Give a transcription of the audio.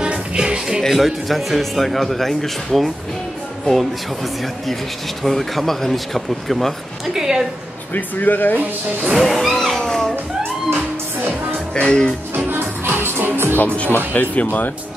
Ey Leute, Cansel ist da gerade reingesprungen und ich hoffe, sie hat die richtig teure Kamera nicht kaputt gemacht. Okay, jetzt. Springst du wieder rein? Ey. Komm, ich helfe ihr mal.